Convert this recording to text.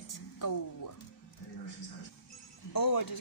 Go. Oh, I just